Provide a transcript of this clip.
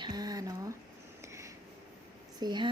5 เนาะ 4 5